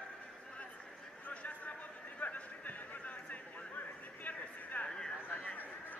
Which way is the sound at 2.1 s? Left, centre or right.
Left.